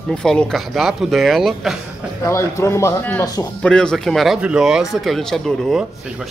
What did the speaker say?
Não falou o cardápio dela. Ela entrou numa surpresa aqui maravilhosa, que a gente adorou. Vocês gostaram?